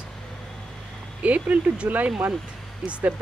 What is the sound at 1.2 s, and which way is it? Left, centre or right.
Speech, right.